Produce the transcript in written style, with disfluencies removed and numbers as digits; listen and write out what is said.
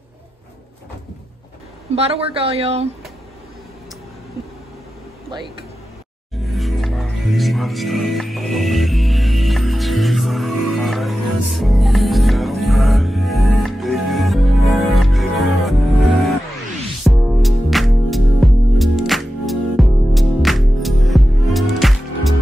I'm about to work out, y'all. Like.